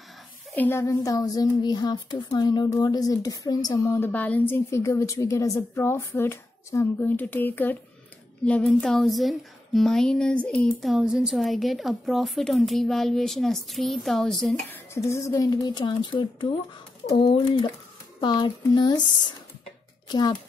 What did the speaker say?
11,000. We have to find out what is the difference among the balancing figure which we get as a profit. So I'm going to take it 11,000 minus 8,000. So I get a profit on revaluation as 3,000. So this is going to be transferred to old partners capital.